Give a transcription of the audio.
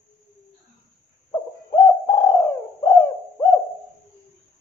(no speech)